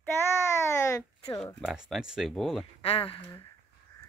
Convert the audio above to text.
Tanto. Bastante cebola? Aham.